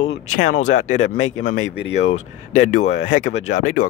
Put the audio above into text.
Channels out there that make MMA videos that do a heck of a job. They do a